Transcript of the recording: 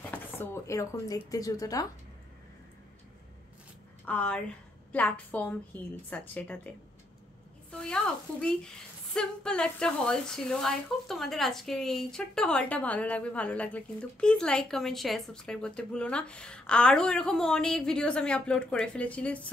So এরকম দেখতে জুতোটা, আর প্ল্যাটফর্ম হিলস আছে এটাতে। সো ইয়া, খুবই সিম্পল একটা হল ছিল। I hope তোমাদের আজকের এই ছোট্ট হলটা ভালো লাগবে। ভালো লাগলে কিন্তু please like, comment, share, subscribe করতে ভুলো না। আরও এরকম অনেক ভিডিওস আমি আপলোড করে ফেলেছি।